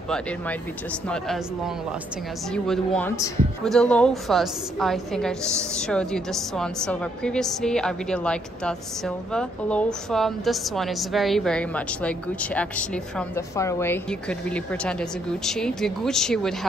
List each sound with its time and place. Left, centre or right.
1.0 s a woman's voice: centre
2.5 s a woman's voice: centre